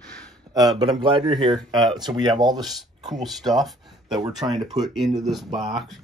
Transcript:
But I'm glad you're here. So we have all this cool stuff that we're trying to put into this box.